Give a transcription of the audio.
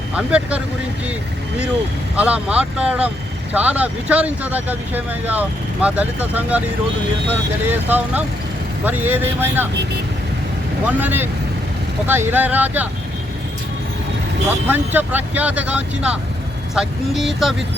అంబేద్కర్ గురించి మీరు అలా మాట్లాడడం చాలా విచారించదగ్గ విషయమేగా మా దళిత సంఘాలు ఈరోజు నిరసన తెలియజేస్తూ ఉన్నాం. మరి ఏదేమైనా మొన్ననే ఒక ఇళయరాజా ప్రపంచ ప్రఖ్యాతిగాంచిన సంగీత.